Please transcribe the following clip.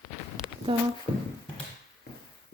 Так.